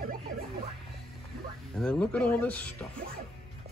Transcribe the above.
And then look at all this stuff.